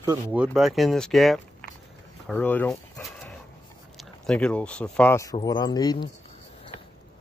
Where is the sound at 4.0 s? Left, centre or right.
Centre.